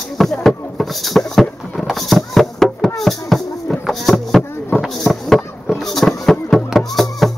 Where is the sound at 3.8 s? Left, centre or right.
Centre.